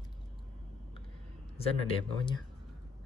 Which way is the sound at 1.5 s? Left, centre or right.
Centre.